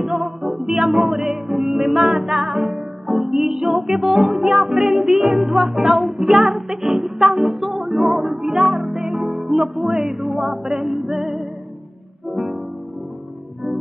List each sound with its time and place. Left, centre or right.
0.0 s music: centre